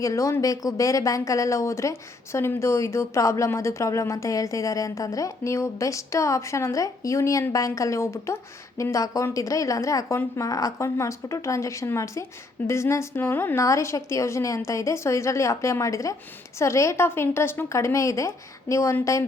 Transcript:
Loan ಬೇಕು, ಬೇರೆ ಬ್ಯಾಂಕಲ್ಲೆಲ್ಲ ಹೋದರೆ ಸೊ ನಿಮ್ಮದು ಇದು ಪ್ರಾಬ್ಲಮ್, ಅದು ಪ್ರಾಬ್ಲಮ್ ಅಂತ ಹೇಳ್ತಿದ್ದಾರೆ ಅಂತಂದರೆ, ನೀವು ಬೆಸ್ಟ್ ಆಪ್ಷನ್ ಅಂದರೆ ಯೂನಿಯನ್ ಬ್ಯಾಂಕಲ್ಲಿ ಹೋಗ್ಬಿಟ್ಟು ನಿಮ್ಮದು ಅಕೌಂಟ್ ಇದ್ದರೆ, ಇಲ್ಲಾಂದರೆ ಅಕೌಂಟ್ ಮಾಡಿಸ್ಬಿಟ್ಟು ಟ್ರಾನ್ಸಾಕ್ಷನ್ ಮಾಡಿಸಿ. ಬಿಸ್ನೆಸ್ ಲೋನು ನಾರಿ ಶಕ್ತಿ ಯೋಜನೆ ಅಂತ ಇದೆ. ಸೊ ಇದರಲ್ಲಿ ಅಪ್ಲೈ ಮಾಡಿದರೆ so rate of ಇಂಟ್ರೆಸ್ಟ್ನು ಕಡಿಮೆ ಇದೆ. ನೀವು ಒನ್ ಟೈಮ್.